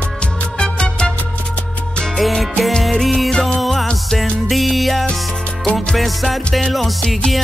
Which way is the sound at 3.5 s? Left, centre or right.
Centre.